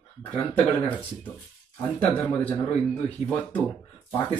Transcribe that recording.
ಗ್ರಂಥಗಳನ್ನು ರಚಿಸಿತ್ತು. ಅಂಥ ಧರ್ಮದ ಜನರು ಇಂದು ಇವತ್ತು ಪಾಕಿಸ್ತಾನ.